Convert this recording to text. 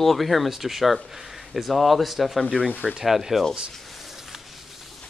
Over here, Mr. Sharp, is all the stuff I'm doing for Tad Hills.